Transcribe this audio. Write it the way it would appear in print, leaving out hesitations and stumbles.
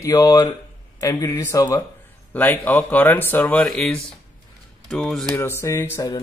Your MQTT server, like our current server is 206, I don't